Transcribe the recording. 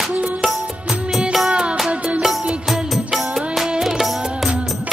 छू, मेरा बदन पिघल जाएगा।